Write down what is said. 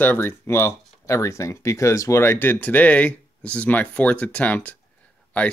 Everything, because what I did today, this is my fourth attempt. I